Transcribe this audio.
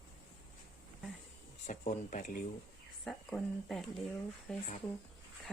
สกลแปดริ้ว สกลแปดริ้ว Facebook.